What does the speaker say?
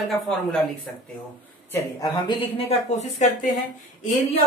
का फॉर्मूला लिख सकते हो। चलिए अब हम भी लिखने का कोशिश करते हैं। एरिया।